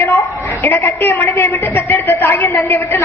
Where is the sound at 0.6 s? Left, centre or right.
Left.